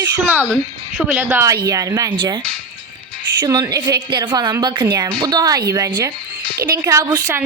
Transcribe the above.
Şunu alın. Şu bile daha iyi yani bence. Şunun efektleri falan bakın yani. Bu daha iyi bence. Gidin kabus.